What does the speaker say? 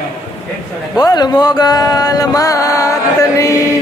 બોલ મોગલ માતની.